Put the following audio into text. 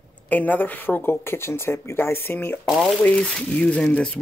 Another frugal kitchen tip. You guys see me always using this.